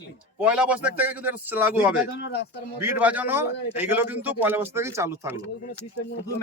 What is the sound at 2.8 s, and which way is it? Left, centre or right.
Speech, centre.